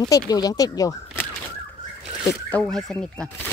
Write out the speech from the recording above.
ติดอยู่ยังติดอยู่ ปิดตู้ให้สนิทก่อน